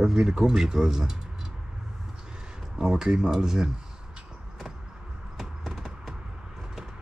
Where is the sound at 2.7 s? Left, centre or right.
Centre.